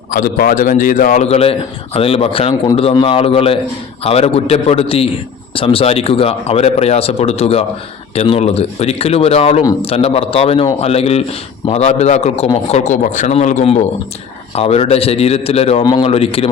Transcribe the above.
അത് പാചകം ചെയ്ത ആളുകളെ, അല്ലെങ്കിൽ ഭക്ഷണം കൊണ്ടുതന്ന ആളുകളെ, അവരെ കുറ്റപ്പെടുത്തി സംസാരിക്കുക, അവരെ പ്രയാസപ്പെടുത്തുക എന്നുള്ളത്. ഒരിക്കലും ഒരാളും തന്റെ ഭർത്താവിനോ അല്ലെങ്കിൽ മാതാപിതാക്കൾക്കോ മക്കൾക്കോ ഭക്ഷണം നൽകുമ്പോൾ അവരുടെ ശരീരത്തിലെ രോമങ്ങൾ ഒരിക്കലും